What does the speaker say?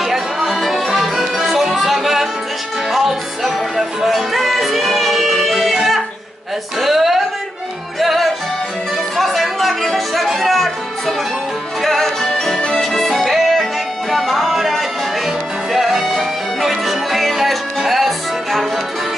Somos amantes ao sabor da fantasia. As amarguras que fazem lágrimas sangrar são as loucuras dos que se perdem por amar a desventuras. Noites morenas a sonhar outro.